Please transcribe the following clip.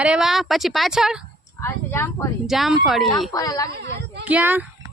અરે વાહ, પછી પાછળ? આ છે જામફળી. જામફળી. જામફળી લાગી ગયા છે. ક્યાં?